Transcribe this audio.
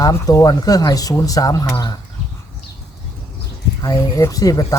ามตัวอันคือให้035ให้ FC ไปตัด